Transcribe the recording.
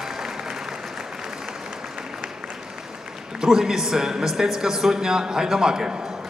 Друге місце — мистецька сотня «Гайдамаки».